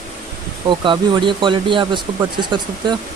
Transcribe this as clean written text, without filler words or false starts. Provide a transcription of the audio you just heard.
और काफ़ी बढ़िया क्वालिटी है, आप इसको परचेस कर सकते हो।